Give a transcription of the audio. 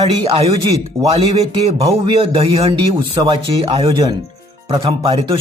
आयोजित वालिव येथे भव्य दहीहंडी उत्सवाचे आयोजन. प्रथम पारितोषिक.